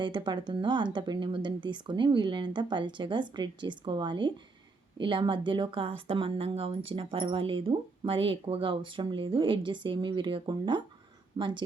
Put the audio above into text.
అయితే పడుతుందో అంత పిండి ముద్దని తీసుకుని వీలైనంత పల్చగా స్ప్రెడ్ చేసుకోవాలి. ఇలా మధ్యలో కాస్త మందంగా ఉంచినా పర్వాలేదు, మరీ ఎక్కువగా అవసరం లేదు. ఎడ్జెస్ ఏమీ విరగకుండా మంచిగా.